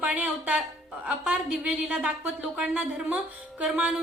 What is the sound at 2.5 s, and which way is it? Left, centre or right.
Speech, right.